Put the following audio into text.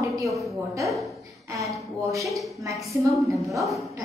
Quantity of water and wash it maximum number of times.